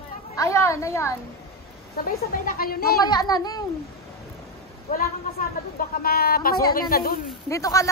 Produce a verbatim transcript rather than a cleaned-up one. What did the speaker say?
Ayan, ayan. Sabay-sabay na kayo, Ning. Mamaya na, Ning. Wala kang kasama dun. Baka mapasukin ka dun. Dito ka lang.